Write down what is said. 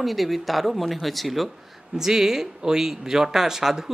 দেবী তারও মনে হয়েছিল যে ওই জটা সাধু।